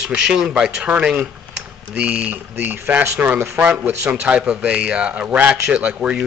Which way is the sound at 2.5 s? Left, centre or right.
Right.